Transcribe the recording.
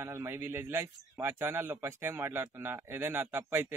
Channel my village life. మా ఛానల్లో first time మాట్లాడుతున్నా, ఏదైనా తప్పైతే.